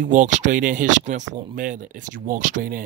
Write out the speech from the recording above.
You walk straight in, his strength won't matter if you walk straight in.